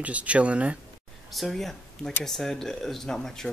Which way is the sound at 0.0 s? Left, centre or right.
Centre.